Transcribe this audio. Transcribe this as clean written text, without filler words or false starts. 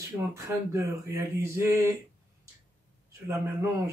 Je suis en train de réaliser cela maintenant.